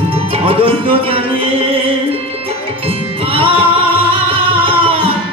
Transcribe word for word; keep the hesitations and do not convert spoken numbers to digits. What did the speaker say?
অদ্বৈত জ্ঞানে।